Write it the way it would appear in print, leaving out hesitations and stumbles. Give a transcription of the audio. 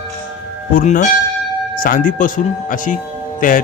पूर्ण चांदीपासून अशी तयार.